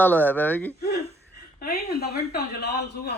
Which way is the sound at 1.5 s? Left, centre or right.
Left.